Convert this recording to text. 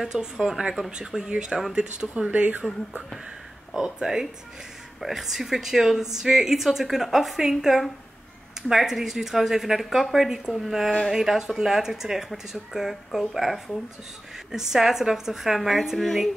Of gewoon, hij kan op zich wel hier staan, want dit is toch een lege hoek altijd. Maar echt super chill. Dat is weer iets wat we kunnen afvinken. Maarten die is nu trouwens even naar de kapper. Die kon helaas wat later terecht, maar het is ook koopavond. Dus een zaterdag dan gaan Maarten en ik